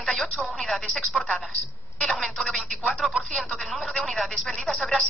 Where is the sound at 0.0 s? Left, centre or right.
Centre.